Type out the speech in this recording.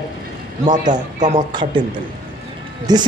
Mata Kamakhya Temple. This